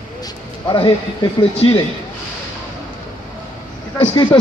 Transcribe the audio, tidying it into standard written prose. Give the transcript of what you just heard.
Para refletirem. Está escrito.